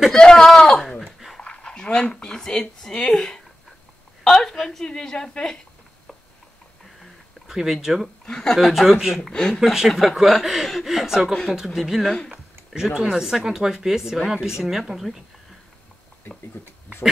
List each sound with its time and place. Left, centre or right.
0.2 s a woman's voice: centre
0.8 s a sound: centre
1.4 s a woman's voice: centre
7.0 s a sound: centre
8.3 s a woman's voice: centre
8.5 s speech: centre
9.3 s a woman's voice: centre
9.6 s speech: centre
12.3 s speech: centre
16.6 s speech: left